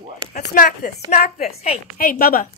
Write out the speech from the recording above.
Let's smack this. Smack this. Hey, hey, Bubba.